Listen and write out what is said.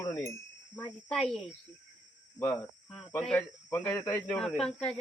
निवडून येईल? माझी ताई यायची. बर. हा, पंकजा ताईच निवडून येईल. पंकजा.